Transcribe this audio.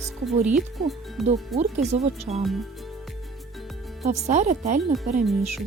Сковорідку до курки з овочами. Та все ретельно перемішую.